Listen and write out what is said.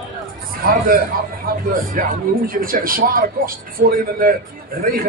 Harde, harde, harde, ja, hoe moet je het zeggen, zware kost voor in een regen.